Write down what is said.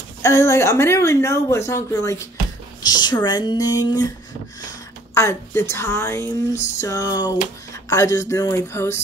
And like, I didn't really know what songs were like trending at the time, so I just didn't really post.